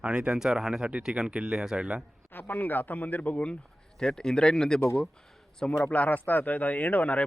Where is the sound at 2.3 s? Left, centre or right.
Left.